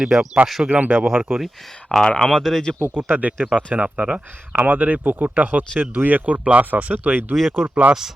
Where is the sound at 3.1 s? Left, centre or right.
Right.